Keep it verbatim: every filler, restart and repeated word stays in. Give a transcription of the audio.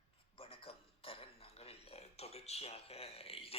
வணக்கம் தரன். நாங்கள் தொடர்ச்சியாக இதய.